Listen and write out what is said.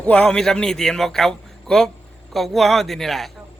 ครัวเฮามีซำนี้ติเห็นบ่เกากบครอบครัวเฮาตินี่ล่ะ